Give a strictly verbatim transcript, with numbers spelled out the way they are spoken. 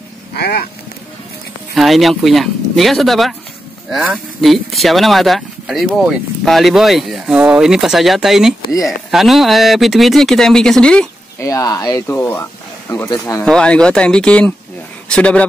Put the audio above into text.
Ayo. Nah, ini yang punya. Ini kan sudah, Pak? Ya. Di siapa nama tak? Ali Boy. Pak Ali Boy. Iya. Oh, ini Pak Sajata ini. Iya. Anu, eh, pitu-pitunya kita yang bikin sendiri? Iya, itu anggota sana. Oh, anggota yang bikin. Iya. Sudah berapa?